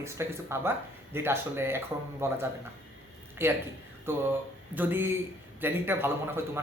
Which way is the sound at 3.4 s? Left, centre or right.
Centre.